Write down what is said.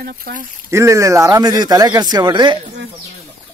ಇಲ್ಲ ಇಲ್ಲ ಇಲ್ಲ, ಆರಾಮಿದೀವಿ, ತಲೆ ಕೆಡ್ಸ್ಕೊಬೇಡ್ರಿ.